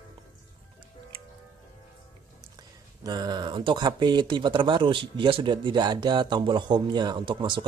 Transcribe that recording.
Nah, untuk HP tipe terbaru dia sudah tidak ada tombol home-nya untuk masuk ke